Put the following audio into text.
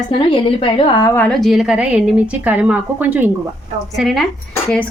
వేస్తున్నాను ఎల్లుల్లిపాయలు, ఆవాలు, జీలకర్ర, ఎండుమిర్చి, కరిమాకు, కొంచెం ఇంగువ. సరేనా?